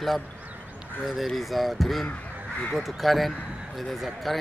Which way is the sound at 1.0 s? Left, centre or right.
Centre.